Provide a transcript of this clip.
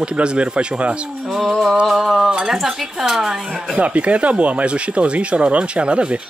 Como que brasileiro faz churrasco? Oh, olha essa picanha. Não, a picanha tá boa, mas o Chitãozinho Xororó não tinha nada a ver.